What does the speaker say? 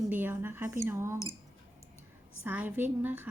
เดียวนะคะพี่น้อง สายวิ่งนะคะ